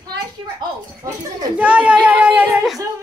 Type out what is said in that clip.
Hi, she oh. Yeah.